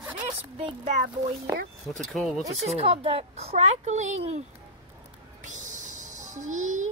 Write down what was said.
This big bad boy here. What's it called? What's it called? This is called the Crackling Pea.